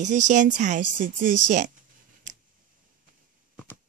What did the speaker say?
是先裁十字线。